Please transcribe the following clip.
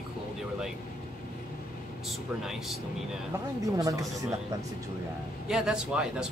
Cool. They were like super nice to me na. Baka hindi mo naman kasi sinaktan si Juliana. Yeah, that's why. That's